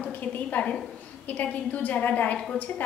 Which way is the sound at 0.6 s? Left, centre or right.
Left.